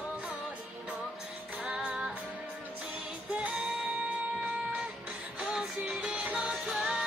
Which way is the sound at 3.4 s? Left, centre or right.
Right.